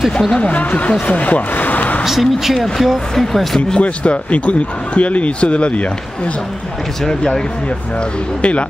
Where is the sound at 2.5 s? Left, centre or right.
Centre.